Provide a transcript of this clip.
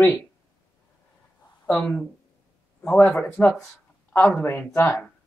However, it's not out of the way in time.